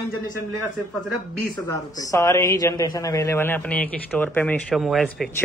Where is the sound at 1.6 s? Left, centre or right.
Centre.